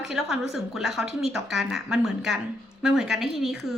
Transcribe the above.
คิดและความรู้สึกของคุณและเขาที่มีต่อกันอะมันเหมือนกัน มันเหมือนกันในที่นี้คือ